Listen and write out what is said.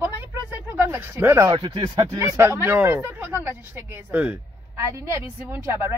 Omanyi pulezidenti w'eggwanga kitegeeza? Naye nawe tutiisatiisa nnyo. Omanyi pulezidenti w'eggwanga kikitegeeza? Alina ebizibu nti abalwadde.